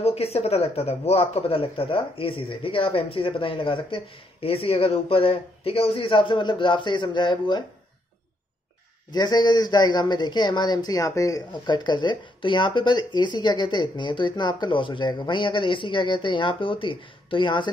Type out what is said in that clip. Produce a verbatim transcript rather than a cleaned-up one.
वो किससे पता लगता था? वो आपका पता लगता था एसी से, ठीक है। आप एमसी से पता नहीं लगा सकते, एसी अगर ऊपर है, ठीक है, उसी हिसाब से मतलब ग्राफ से ये समझाया हुआ है। जैसे अगर इस डायग्राम में देखें M R M C यहाँ पे कट कर रहे तो यहाँ पे पर एसी क्या कहते हैं इतनी है, तो इतना आपका लॉस हो जाएगा। वहीं अगर एसी क्या कहते हैं यहाँ पे होती तो यहाँ से।